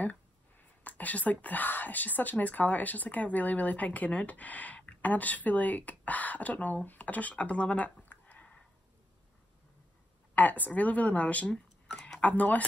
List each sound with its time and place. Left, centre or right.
0.0 s speech: left
10.3 s speech: left
11.4 s a sound: centre
12.2 s speech: left